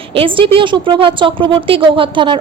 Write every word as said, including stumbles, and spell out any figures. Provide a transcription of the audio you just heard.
SDPO সুপ্রভাত চক্রবর্তী, গোঘাট থানার।